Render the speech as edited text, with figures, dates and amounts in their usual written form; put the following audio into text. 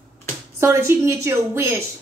So that you can get your wish.